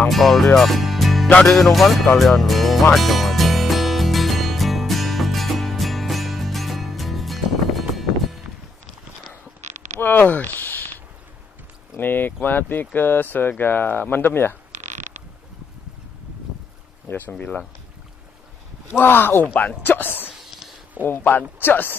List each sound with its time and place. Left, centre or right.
0.1 s music: centre
9.9 s a sound: left
12.0 s speech: left
17.1 s speech: left
18.9 s speech: left
20.2 s whispering: centre
21.0 s speech: left